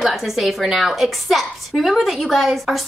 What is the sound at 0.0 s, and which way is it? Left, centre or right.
A woman's voice, centre.